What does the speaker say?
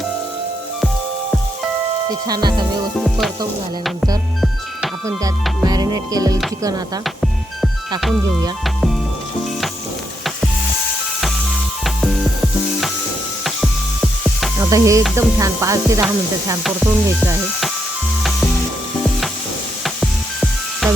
ते छान आता व्यवस्थित परतवून झाल्यानंतर आपण त्यात मॅरिनेट केलेलं चिकन आता टाकून घेऊया. आता हे एकदम छान 5 ते 10 मिनटं छान परतवून घ्यायचं आहे.